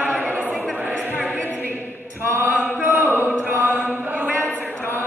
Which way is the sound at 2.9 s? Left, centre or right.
Right.